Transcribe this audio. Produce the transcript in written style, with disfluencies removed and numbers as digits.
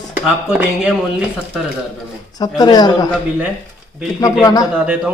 आपको देंगे हम ओनली 70,000 रुपये में। 70,000 का बिल है, बिल की डेट बता देता हूँ।